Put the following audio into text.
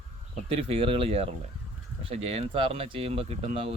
ഒത്തിരി ഫിഗറുകൾ ചെയ്യാറുള്ളത്. പക്ഷേ ജയൻ സാറിനെ ചെയ്യുമ്പോൾ കിട്ടുന്ന.